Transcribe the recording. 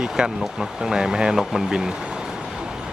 ที่กั้นนกเนาะข้างในไม่ให้นกมันบิน